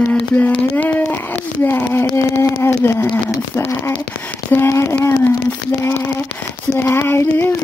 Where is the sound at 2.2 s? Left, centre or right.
Left.